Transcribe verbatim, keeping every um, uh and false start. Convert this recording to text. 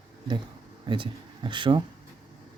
দেখো, এই যে একশো।